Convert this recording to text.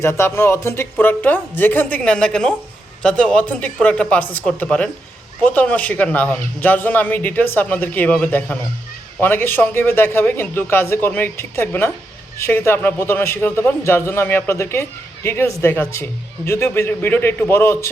যাতে আপনার অথেন্টিক প্রোডাক্টটা যেখান থেকে নেন না কেন, যাতে অথেন্টিক প্রোডাক্টটা পারচেস করতে পারেন, প্রতারণার শিকার না হন। যার জন্য আমি ডিটেলস আপনাদেরকে এভাবে দেখানো। অনেকে সংক্ষেপে দেখাবে কিন্তু কাজে কর্মে ঠিক থাকবে না, সেক্ষেত্রে আপনার প্রতারণার শিকার হতে পারেন। যার জন্য আমি আপনাদেরকে ডিটেলস দেখাচ্ছি, যদিও ভিডিওটা একটু বড় হচ্ছে।